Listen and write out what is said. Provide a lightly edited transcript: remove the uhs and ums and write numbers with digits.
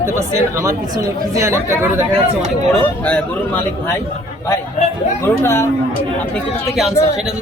দেখতে পাচ্ছেন আমার পিছনে ফিজিয়ান একটা গরু দেখা যাচ্ছে, অনেক বড়। গরুর মালিক ভাই। ভাই, গরুটা আপনি কোথা থেকে আনছেন সেটা?